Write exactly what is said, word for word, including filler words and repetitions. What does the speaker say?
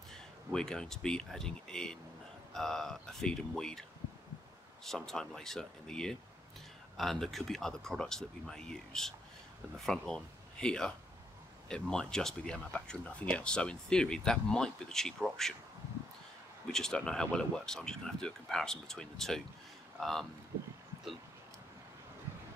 We're going to be adding in uh, a feed and weed sometime later in the year, and there could be other products that we may use. In the front lawn here, it might just be the AmoBacter and nothing else. So in theory, that might be the cheaper option. We just don't know how well it works. So I'm just gonna have to do a comparison between the two. Um, the